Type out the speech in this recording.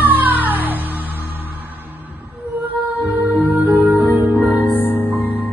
Why must